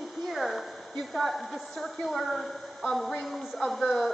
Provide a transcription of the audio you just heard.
Here, you've got the circular rings of the